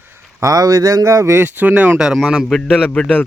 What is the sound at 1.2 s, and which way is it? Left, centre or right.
Speech, right.